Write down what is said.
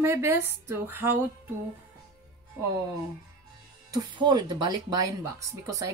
My best to how to fold the balikbayan box, because I